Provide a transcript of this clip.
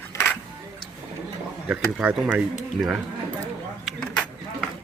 อยากกินควายต้องมาเหนือ